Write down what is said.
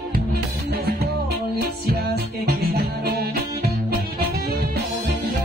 Los policías que quedaron.